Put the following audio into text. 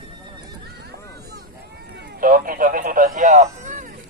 Joki-joki sudah siap.